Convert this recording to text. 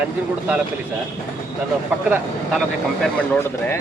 ನಂಜನಗೂಡು ತಾಲೂಕಲ್ಲಿ ಸರ್, ನಾನು ಪಕ್ಕದ ತಾಲೂಕಿಗೆ ಕಂಪೇರ್ ಮಾಡಿ ನೋಡಿದ್ರೆ.